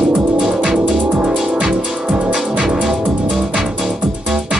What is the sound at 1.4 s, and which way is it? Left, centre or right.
Music, right.